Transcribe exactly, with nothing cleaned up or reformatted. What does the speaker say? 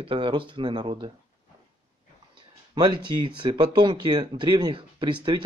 Это родственные народы. Мальтийцы, потомки древних представителей.